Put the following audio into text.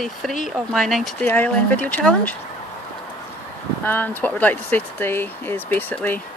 Day 3 of my 90-day ILN video challenge, and what I would like to say today is basically